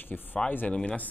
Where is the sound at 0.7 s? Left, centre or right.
Left.